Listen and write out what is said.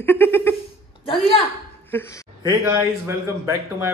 जल्दी ला। Hey guys, welcome back to my